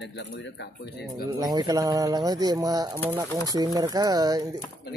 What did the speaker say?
Naglangoy na kapoy kasi. Langoy ka lang na langoy. Di, mga amo na kung swimmer ka, hindi.